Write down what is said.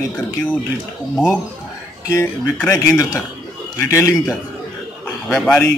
लेकर के उपभोग के विक्रय केंद्र तक, रिटेलिंग तक, व्यापारी।